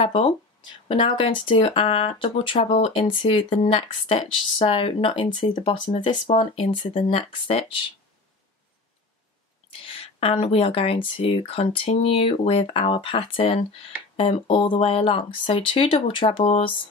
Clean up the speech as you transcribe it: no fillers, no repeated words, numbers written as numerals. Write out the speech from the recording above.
Treble. We're now going to do our double treble into the next stitch, so not into the bottom of this one, into the next stitch. And we are going to continue with our pattern all the way along. So 2 double trebles.